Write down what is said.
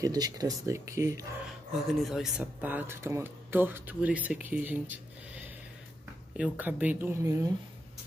Das crianças daqui, organizar os sapatos, tá uma tortura isso aqui, gente. Eu acabei dormindo.